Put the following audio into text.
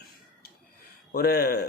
ஒரு